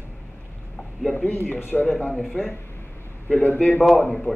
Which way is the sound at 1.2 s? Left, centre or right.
Left.